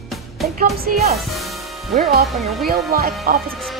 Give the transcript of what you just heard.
Then come see us. We're offering a real-life office experience.